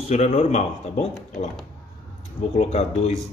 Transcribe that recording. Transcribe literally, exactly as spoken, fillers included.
Costura normal, tá bom? Olha lá. Vou colocar dois.